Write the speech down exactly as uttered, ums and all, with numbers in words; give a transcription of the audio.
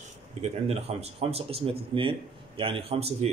بقت عندنا خمسة، خمسة قسمة اثنين يعني خمسة في.